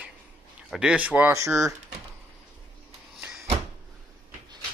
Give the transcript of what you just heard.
A dishwasher.